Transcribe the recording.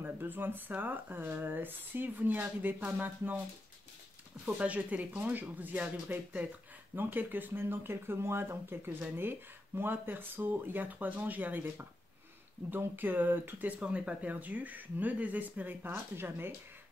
On a besoin de ça. Si vous n'y arrivez pas maintenant, il ne faut pas jeter l'éponge. Vous y arriverez peut-être dans quelques semaines, dans quelques mois, dans quelques années. Moi, perso, il y a 3 ans, j'y arrivais pas. Donc, tout espoir n'est pas perdu. Ne désespérez pas, jamais.